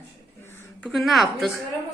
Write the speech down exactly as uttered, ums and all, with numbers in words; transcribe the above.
Bugün ne yaptık?